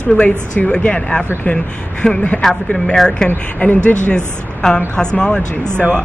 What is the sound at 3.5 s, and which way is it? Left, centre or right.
Speech, left.